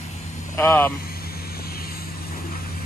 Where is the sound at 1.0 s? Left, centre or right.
Left.